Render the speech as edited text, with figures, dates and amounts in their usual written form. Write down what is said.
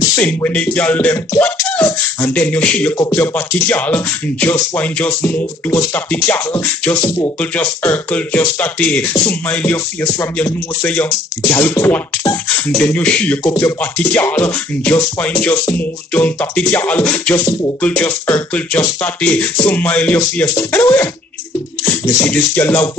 Sing when the girl them what? And then you shake up your body, girl. Just wine, just move, don't stop the girl. Just vocal, just urkel, just tatty. Smile your face from your nose, say you girl what? And then you shake up your body, girl. Just wine, just move, don't stop the girl. Just vocal, just urkel, just tatty. Smile your face. Anyway, you see this girl a